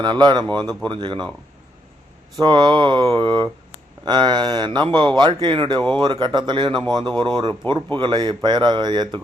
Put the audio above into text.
நல்லா நம்ம வந்து புரிஞ்சுக்கணும். ஸோ நம்ம வாழ்க்கையினுடைய ஒவ்வொரு கட்டத்துலேயும் நம்ம வந்து ஒரு ஒரு பொறுப்புகளை பெயராக ஏற்றுக்கணும்.